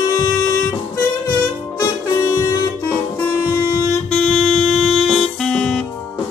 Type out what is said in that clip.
(no speech)